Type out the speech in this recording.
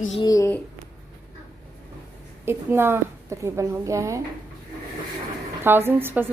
ये इतना तकरीबन हो गया है। थाउजेंड्स।